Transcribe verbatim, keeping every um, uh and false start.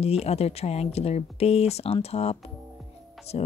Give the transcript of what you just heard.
The other triangular base on top. So